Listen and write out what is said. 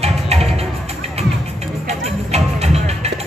You gotta take this whole thing apart.